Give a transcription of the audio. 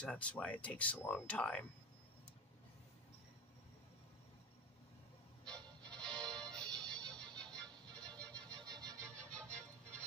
That's why it takes a long time.